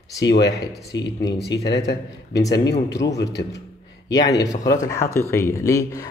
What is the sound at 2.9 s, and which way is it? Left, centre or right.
Speech, left.